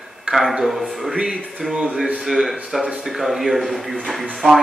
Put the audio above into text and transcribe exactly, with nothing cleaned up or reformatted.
Kind of read through this uh, statistical yearbook, you, you find.